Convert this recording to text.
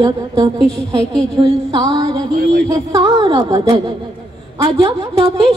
अजब तपिश है कि झुलसा रही है सारा बदन, अजब तपिश।